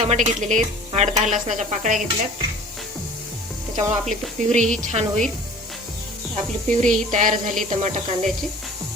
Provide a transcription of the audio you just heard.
टमाटे घेतलेले आहेत, 8-10 लसणाच्या पाकळ्या घेतल्यात, त्याच्यामुळे आपली प्युरीही छान होईल. आपली प्युरीही तयार झाली टमाटा कांद्याची.